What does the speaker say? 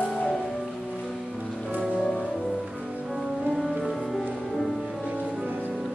(no speech)